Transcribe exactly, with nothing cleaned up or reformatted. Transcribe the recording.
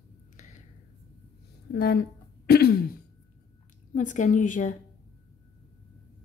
And then once again use your